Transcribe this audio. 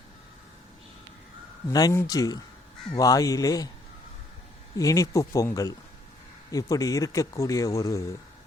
நஞ்சு வாயிலே இனிப்பு பொங்கல், இப்படி இருக்கக்கூடிய ஒரு.